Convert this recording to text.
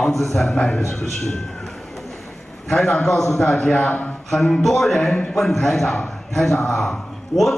房子才卖得出去。台长告诉大家，很多人问台长，台长啊，我。